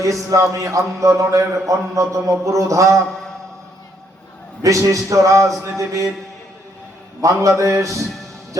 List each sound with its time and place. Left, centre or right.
0.5 s a man's voice: right
4.6 s a man's voice: right
7.2 s a man's voice: right